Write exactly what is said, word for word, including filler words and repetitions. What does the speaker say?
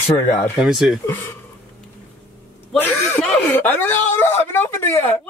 Swear to God. Let me see. What did you say? I don't know, I don't know, I haven't opened it yet.